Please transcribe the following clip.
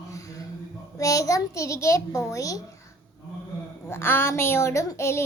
വേഗം തിരികെ പോയി ആമയോടും.